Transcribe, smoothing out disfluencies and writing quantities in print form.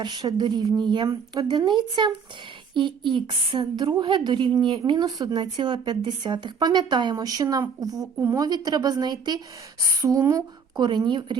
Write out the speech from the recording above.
Перше дорівнює одиниця і х друге дорівнює мінус 1,5. Пам'ятаємо, що нам в умові треба знайти суму коренів.